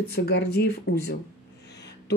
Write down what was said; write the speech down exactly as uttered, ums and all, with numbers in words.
Гордиев узел.